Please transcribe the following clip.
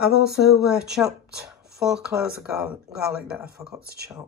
I've also chopped 4 cloves of garlic that I forgot to chop.